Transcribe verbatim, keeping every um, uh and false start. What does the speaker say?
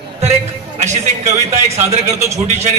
तर एक अशीच एक कविता एक सादर करतो छोटीशी. आणि.